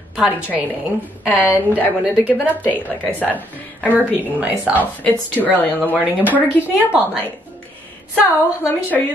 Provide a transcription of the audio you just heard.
Potty training, and I wanted to give an update. Like I said, I'm repeating myself. It's too early in the morning and Porter keeps me up all night. So let me show you.